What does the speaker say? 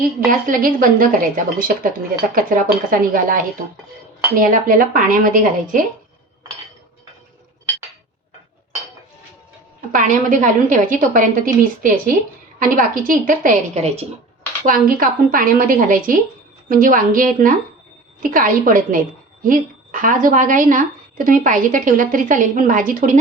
Gas लगेच बंद करायचा. बघू शकता तुम्ही त्याचा कचरा पण कसा निघाला आहे तो. आणि याला आपल्याला पाण्यामध्ये घालायचे, पाण्यामध्ये घालून ठेवायची तोपर्यंत ती भिजते अशी. आणि बाकीची इतर तयारी करायची. वांगी कापून पाण्यामध्ये घालायची, म्हणजे वांगी आहेत ना ती काळी पडत नाहीत. हा जो भाग आहे ना तो तुम्ही पाहिजे तर ठेवलात तरी चालेल, पण भाजी थोडी ना.